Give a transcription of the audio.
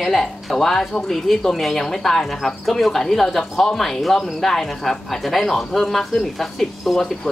แหละ แต่ว่าโชคดีที่ตัวเมียยังไม่ตายนะครับ ก็มีโอกาสที่เราจะเพาะใหม่อีกรอบหนึ่งได้นะครับ อาจจะได้หนอนเพิ่มมากขึ้นอีกสัก10ตัว10กว่า